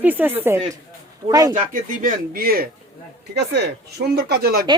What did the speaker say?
পিসের সেট। পুরো যাকে দিবেন বিয়ে, ঠিক আছে, সুন্দর কাজে লাগবে।